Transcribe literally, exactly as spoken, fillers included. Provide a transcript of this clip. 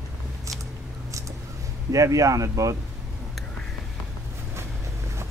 Yeah, we on it, but.